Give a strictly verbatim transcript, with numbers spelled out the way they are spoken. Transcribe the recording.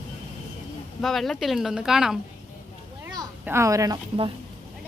വാ, വെള്ളത്തിലുണ്ടോന്ന് കാണാം. ആ, ഒരെണ്ണം വാ.